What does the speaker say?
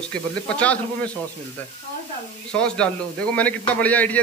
उसके बदले 50 रुपए में सॉस मिलता है। सॉस डाल लो। देखो मैंने कितना बढ़िया आइडिया।